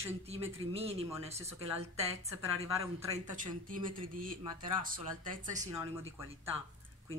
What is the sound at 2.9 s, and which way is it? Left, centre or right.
A man's voice, centre.